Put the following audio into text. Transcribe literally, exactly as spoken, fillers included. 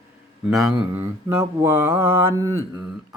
นั่งนับวัน